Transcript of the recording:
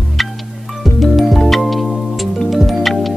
(no speech)